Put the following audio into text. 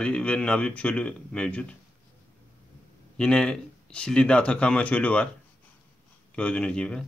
Ve Namib Çölü mevcut. Yine Şili'de Atakama Çölü var. Gördüğünüz gibi.